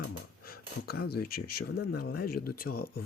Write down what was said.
Показуючи, що вона належить до цього.